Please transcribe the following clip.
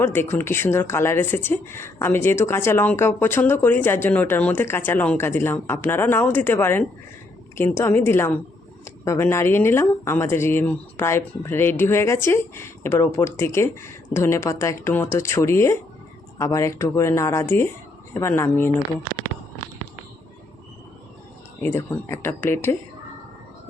দেখুন কি সুন্দর কালার এসেছে। আমি যেহেতু কাঁচা লঙ্কা পছন্দ করি, যার জন্য ওটার মধ্যে কাঁচা লঙ্কা দিলাম। আপনারা নাও দিতে পারেন, কিন্তু আমি দিলাম। এভাবে নাড়িয়ে নিলাম। আমাদের প্রায় রেডি হয়ে গেছে। এবার ওপর থেকে ধনে পাতা একটু মতো ছড়িয়ে আবার একটু করে নাড়া দিয়ে এবার নামিয়ে নেব। এই দেখুন একটা প্লেটে।